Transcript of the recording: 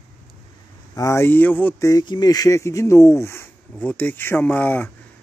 Aí eu vou ter que mexer aqui de novo. Eu vou ter que chamar.